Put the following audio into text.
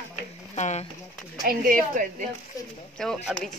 हाँ। एनग्रेव कर दे। तो अभी।